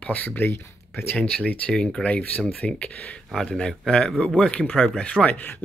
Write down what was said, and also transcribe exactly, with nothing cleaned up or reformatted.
Possibly, potentially to engrave something. I don't know. Uh, work in progress. Right.